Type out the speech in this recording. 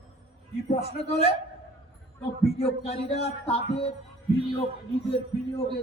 কি প্রশ্ন করে? তো বিনিয়োগকারীরা তাদের বিনিয়োগ, নিজের বিনিয়োগে।